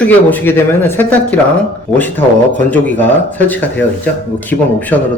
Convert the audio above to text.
측에 보시게 되면 세탁기랑 워시타워, 건조기가 설치가 되어 있죠. 이거 기본 옵션으로.